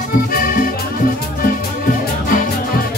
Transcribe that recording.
(no speech)